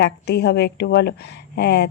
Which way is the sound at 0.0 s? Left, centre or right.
Left.